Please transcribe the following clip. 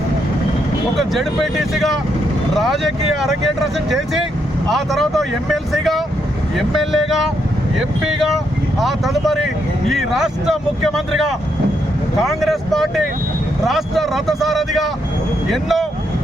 ఒక జడ్పీటీసీగా రాజకీయ అరంగేట్రం చేసి ఆ తర్వాత ఎమ్మెల్సీగా, ఎమ్మెల్యేగా, ఎంపీగా, ఆ తదుపరి ఈ రాష్ట్ర ముఖ్యమంత్రిగా, కాంగ్రెస్ పార్టీ రాష్ట్ర రథసారథిగా ఎన్నో